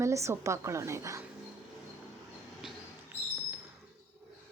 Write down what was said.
ಆಮೇಲೆ ಸೊಪ್ಪು ಹಾಕ್ಕೊಳ್ಳೋಣ ಈಗ.